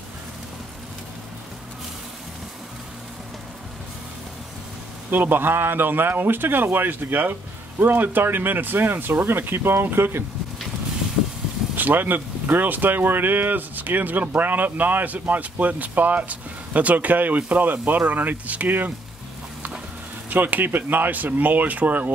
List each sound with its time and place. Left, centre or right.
5.1 s a man's voice: right
11.7 s speech: right
20.2 s speech: right